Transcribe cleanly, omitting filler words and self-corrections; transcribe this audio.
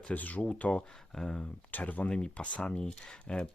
Z żółto-czerwonymi pasami.